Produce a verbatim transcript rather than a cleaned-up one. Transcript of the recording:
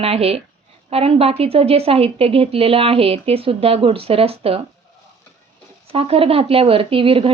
आहे, कारण बाकीचं जे साहित्य घेतलेलं आहे ते सुद्धा गोडसर असतं. साखर घातल्यावर ती विरघ.